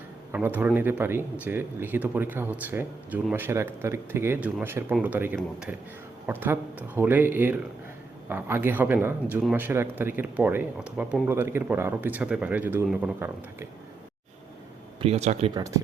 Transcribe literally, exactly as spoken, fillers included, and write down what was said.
আমরা ধরে নিতে পারি যে লিখিত পরীক্ষা হচ্ছে জুন মাসের এক তারিখ থেকে জুন মাসের পনেরো তারিখের মধ্যে, অর্থাৎ হলে এর আগে হবে না, জুন মাসের এক তারিখের পরে অথবা পনেরো তারিখের পরে, আরও পিছাতে পারে যদি অন্য কোনো কারণ থাকে। প্রিয় চাকরি প্রার্থী।